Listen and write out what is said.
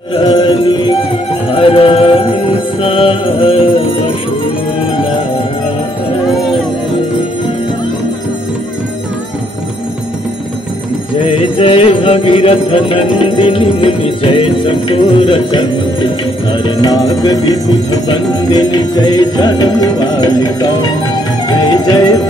जय जय भगीरथ नंदिनी मुनि जय चकोर चंदिनी हर नाग विबुध बंदिनी जय जन्म बालिका जय जय।